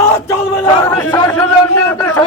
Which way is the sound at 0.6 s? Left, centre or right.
Centre.